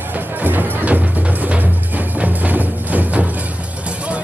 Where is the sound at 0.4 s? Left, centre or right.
Right.